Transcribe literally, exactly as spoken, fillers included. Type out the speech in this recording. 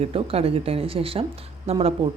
ഇട്ടു. കടുകിട്ടതിന് ശേഷം നമ്മുടെ.